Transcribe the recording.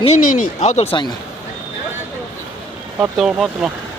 Ni, ni, ni, auto sainga. Roto, roto.